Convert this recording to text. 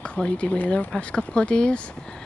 Cloudy weather past couple of days.